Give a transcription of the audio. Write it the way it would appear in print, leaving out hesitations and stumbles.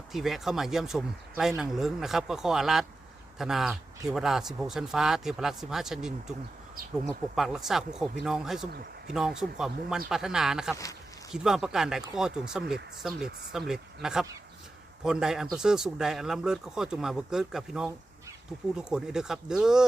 ที่แวะเข้ามาเยี่ยมชมไร่นางเลิงนะครับ ก็ขออาราธนาเทวดา 16 ชั้นฟ้า เทพรักษ์15 ชั้นดินจงลงมาปกปักรักษาคุ้มครองพี่น้องให้สมพี่น้องสมความมุ่งมั่นปรารถนานะครับ คิดว่าประการใดก็ขอจงสำเร็จสำเร็จสำเร็จนะครับ พรใดอันประเสริฐสุขใดอันล้ำเลิศก็ขอจงมาบังเกิดกับพี่น้องทุกผู้ทุกคนเด้อครับ เด้อ